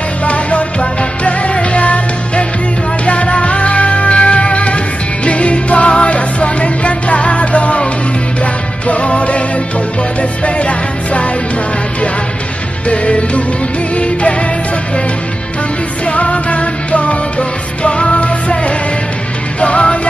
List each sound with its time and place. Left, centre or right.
0.2 s music: left
10.4 s music: left
12.8 s music: left
16.1 s music: left
19.6 s music: left